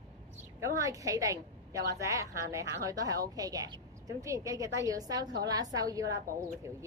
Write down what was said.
咁可以企定，又或者行嚟行去都係 OK 嘅。咁專業機記得要收肚啦、收腰啦、保護條腰。